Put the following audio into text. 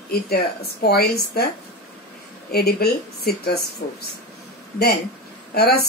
It spoils the edible citrus fruits. Then rust.